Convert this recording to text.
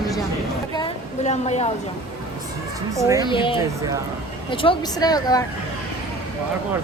Bakın bu lambayı alacağım. Şimdi sıraya mı yeah. gireceğiz ya? Ya çok bir sıra yok. Var. Var bu arada.